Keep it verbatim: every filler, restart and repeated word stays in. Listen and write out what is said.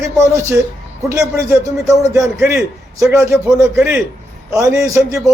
माणूस आहे, कुठले परिस्थिती तुम्ही तेवढं ध्यान करी, सगळ्याचे फोन करी आणि संदीप.